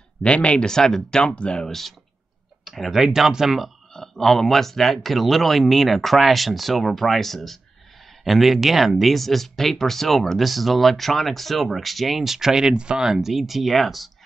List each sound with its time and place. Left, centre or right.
0.2 s speech: left
0.7 s speech: centre
1.2 s speech: left
1.7 s speech: centre
3.9 s speech: centre